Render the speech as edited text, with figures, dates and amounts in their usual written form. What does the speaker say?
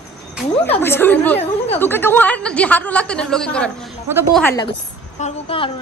હું તું કે હું હાર નથી, હારું લાગતું ને બ્લોગિંગ કરવાનું. હું તો બહુ હાર લાગુ.